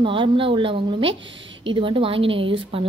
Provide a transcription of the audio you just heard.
நார்மலாக உள்ளவங்களுமே இது வந்துட்டு வாங்கி நீங்கள் யூஸ் பண்ணலாம்.